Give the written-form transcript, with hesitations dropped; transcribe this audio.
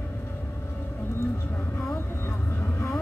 Power capacity.